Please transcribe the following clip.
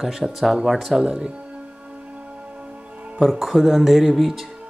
आकाशात वाटचाल झाली, पर खुद अंधेरे बीच।